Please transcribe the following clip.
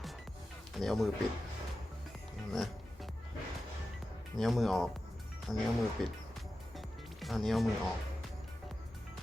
อันนี้เอามือปิด นะ อันนี้เอามือออก อันนี้เอามือปิด อันนี้เอามือออก